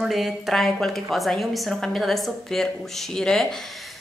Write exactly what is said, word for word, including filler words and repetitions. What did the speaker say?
Le tre qualche cosa, io mi sono cambiata adesso per uscire.